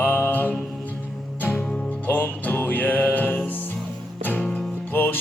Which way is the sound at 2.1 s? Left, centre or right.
Left.